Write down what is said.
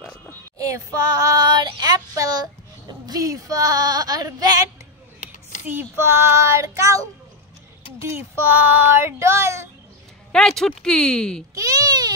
A for apple, B for bat, C for cow, D for doll. এই ছুটকি। কি?